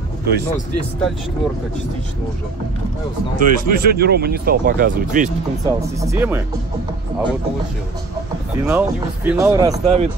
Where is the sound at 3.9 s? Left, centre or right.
Right.